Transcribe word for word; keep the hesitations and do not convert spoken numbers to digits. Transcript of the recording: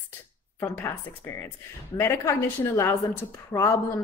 from past experience. Metacognition allows them to problem